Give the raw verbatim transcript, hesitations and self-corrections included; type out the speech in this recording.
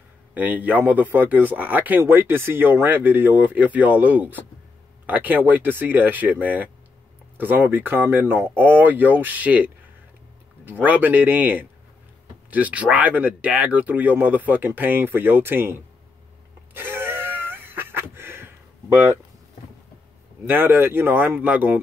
And y'all motherfuckers, I can't wait to see your rant video if, if y'all lose. I can't wait to see that shit, man. Because I'm going to be commenting on all your shit. Rubbing it in. Just driving a dagger through your motherfucking pain for your team. But now that, you know, I'm not gonna,